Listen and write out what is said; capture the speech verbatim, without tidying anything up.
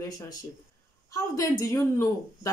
Relationship. How then do you know that?